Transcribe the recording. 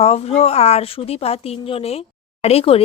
অভ্র আর সুদীপা তিনজনে গাড়ি করে।